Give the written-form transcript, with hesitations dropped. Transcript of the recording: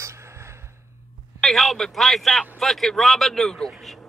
Stay home and pass out fucking ramen noodles.